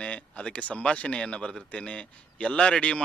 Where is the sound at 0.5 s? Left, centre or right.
Left.